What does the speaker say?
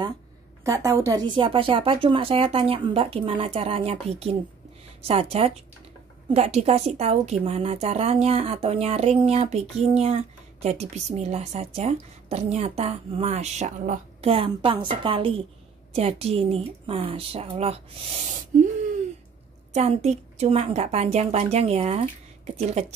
Nggak tahu dari siapa-siapa, cuma saya tanya Mbak gimana caranya bikin saja, nggak dikasih tahu gimana caranya atau nyaringnya bikinnya. Jadi bismillah saja, ternyata Masya Allah gampang sekali. Jadi ini Masya Allah, cantik, cuma nggak panjang-panjang ya, kecil-kecil.